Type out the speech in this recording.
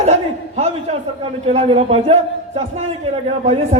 झाली, हा विचार सरकारने केला गेला पाहिजे, शासनाने केला गेला पाहिजे.